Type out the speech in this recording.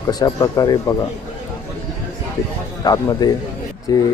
कशा प्रकारे बघा, ते आतमध्ये जे.